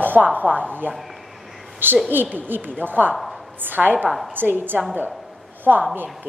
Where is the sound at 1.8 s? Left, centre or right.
Right.